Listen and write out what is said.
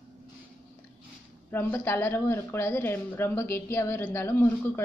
ரொம்ப தளரவும் இருக்கக்கூடாது, ரொம்ப கெட்டியாகவும் இருந்தாலும் முறுக்கு.